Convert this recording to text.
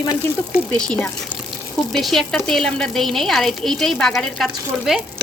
পরিমাণ কিন্তু খুব বেশি না, খুব বেশি একটা তেল আমরা দেই নাই। আর এইটাই বাগারের কাজ করবে।